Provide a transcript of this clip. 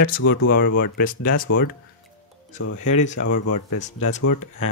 Let's go to our WordPress dashboard. So here is our WordPress dashboard,